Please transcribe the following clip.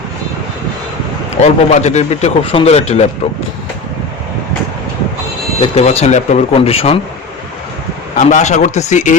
অল্প বাজেটের ভিতরে খুব সুন্দর একটি ল্যাপটপ। দেখতে পাচ্ছেন ল্যাপটপের কন্ডিশন। আমরা আশা করতেছি এই।